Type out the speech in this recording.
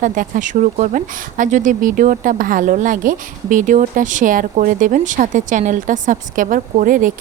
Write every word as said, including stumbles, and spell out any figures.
দেখা শুরু করবেন। আর যদি ভিডিওটা ভালো লাগে, ভিডিওটা শেয়ার করে দেবেন, সাথে চ্যানেলটা সাবস্ক্রাইবার করে রেখে।